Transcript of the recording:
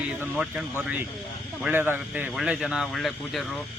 ಇದನ್ನ ನೋಡ್ಕೊಂಡು ಬರ್ರಿ, ಒಳ್ಳೇದಾಗುತ್ತೆ. ಒಳ್ಳೆ ಜನ, ಒಳ್ಳೆ ಪೂಜಾರರು.